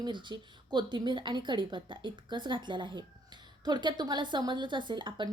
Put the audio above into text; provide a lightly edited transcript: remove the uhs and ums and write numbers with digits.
मिरची, कोथिंबीर आणि कढीपत्ता इतकंच घातलेलं आहे. थोडक्यात तुम्हाला समजलंच असेल आपण.